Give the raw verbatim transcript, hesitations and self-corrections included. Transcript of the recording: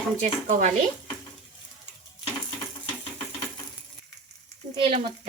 చేసుకోవాలి. ఇంకా ఇలా మొత్తం.